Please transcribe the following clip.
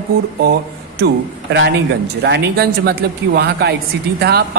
और टू रानीगंज। रानीगंज मतलब कि वहाँ का एक सिटी था।